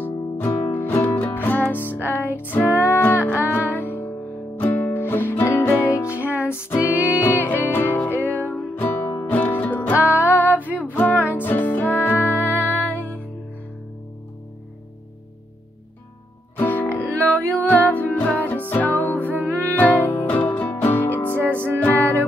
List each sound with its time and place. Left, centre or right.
0.0 s music: left
3.6 s music: left
5.9 s music: left
6.4 s music: left
9.9 s music: right
10.2 s female singing: left
10.8 s music: left
12.4 s music: right
12.9 s music: left
16.5 s music: left
21.5 s music: right
21.8 s music: left